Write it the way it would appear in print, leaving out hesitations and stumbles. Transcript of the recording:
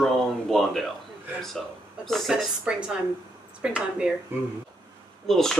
Strong blonde ale. Okay. So a good kind of springtime beer. Mm-hmm. A little